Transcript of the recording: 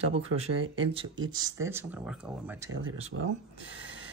Double crochet into each stitch. I'm going to work over my tail here as well.